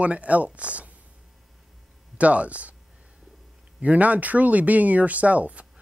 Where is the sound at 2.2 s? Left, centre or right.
Right.